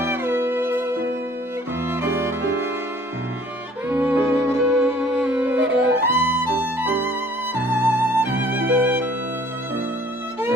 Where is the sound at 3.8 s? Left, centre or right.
Centre.